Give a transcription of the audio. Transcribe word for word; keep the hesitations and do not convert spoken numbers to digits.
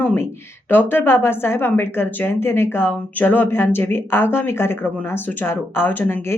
નવમી ડોક્ટર બાબા સાહેબ આંબેડકર જયંતિ અને ગાંવ ચલો અભિયાન જેવી આગામી કાર્યક્રમોના સુચારુ આયોજન અંગે.